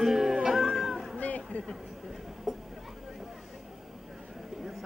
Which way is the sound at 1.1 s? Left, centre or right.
Left.